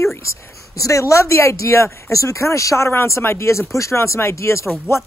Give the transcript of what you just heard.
So they loved the idea, and so we kind of shot around some ideas and pushed around some ideas for what